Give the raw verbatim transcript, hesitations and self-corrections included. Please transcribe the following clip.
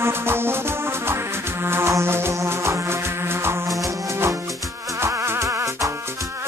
(no speech)